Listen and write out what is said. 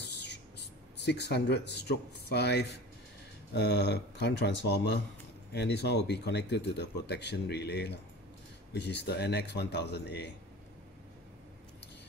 600/5 current transformer, and this one will be connected to the protection relay, which is the NX1000A.